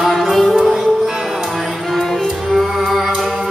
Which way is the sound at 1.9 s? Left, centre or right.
Centre.